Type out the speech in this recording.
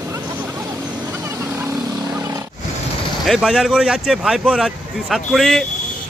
এই বাজার করে যাচ্ছে ভাইপো সাতকুড়ি।